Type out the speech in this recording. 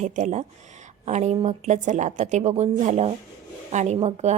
त्याला. आणि म्हटलं चला आता ते बघून झालं. आणि मग.